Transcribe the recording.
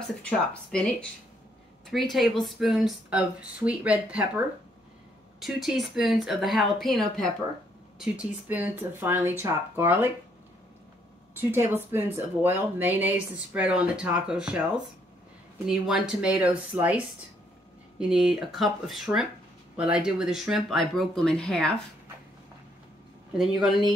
Of chopped spinach, 3 tablespoons of sweet red pepper, 2 teaspoons of the jalapeno pepper, 2 teaspoons of finely chopped garlic, 2 tablespoons of oil, mayonnaise to spread on the taco shells. You need 1 tomato sliced. You need a cup of shrimp. What I did with the shrimp, I broke them in half. And then you're going to need